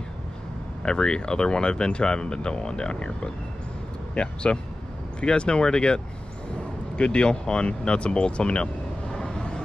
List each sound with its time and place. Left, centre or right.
0.8 s speech: left
9.1 s vehicle: left